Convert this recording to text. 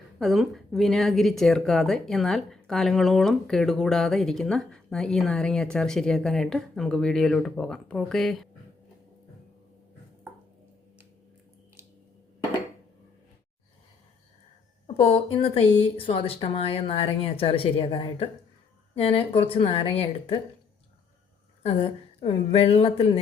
അതും വിനാഗിരി ചേർക്കാതെ എന്നാൽ കാലങ്ങളോളം കേടുകൂടാതെ ഇരിക്കുന്ന ഈ നാരങ്ങ അച്ചാർ ശരിയാക്കാനായിട്ട് നമുക്ക് വീഡിയോയിലോട്ട് പോകാം. ഓക്കെ, അപ്പോൾ ഇന്നത്തെ ഈ സ്വാദിഷ്ടമായ നാരങ്ങ അച്ചാർ ശരിയാക്കാനായിട്ട് ഞാൻ കുറച്ച് നാരങ്ങ എടുത്ത് അത് വെള്ളത്തിൽ